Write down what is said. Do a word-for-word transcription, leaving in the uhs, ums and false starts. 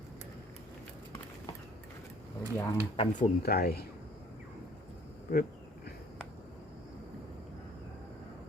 เอายางกันฝุ่นใส่ ปึ๊บ